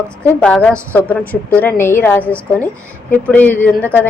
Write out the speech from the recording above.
బాగా శుభ్రం చుట్టూరా నెయ్యి రాసేసుకొని ఇప్పుడు ఇది ఉంది కదా.